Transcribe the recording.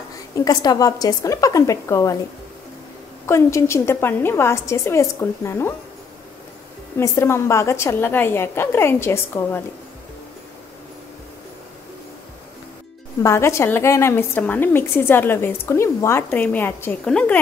ఇంకా stove off చేసుకుని పక్కన పెట్టుకోవాలి. కొంచెం చింతపండుని వాష్ చేసి వేసుకుంటున్నాను. మిశ్రమం బాగా చల్లగా అయ్యాక గ్రైండ్ చేసుకోవాలి. బాగా చల్లగా అయిన మిశ్రమాన్ని మిక్సీ జార్లో వేసుకుని వాటర్ ఏమీ యాడ్ చేయకుండా గ్రైండ్.